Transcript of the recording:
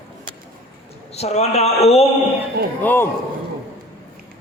सर्वांना ओम. ओम.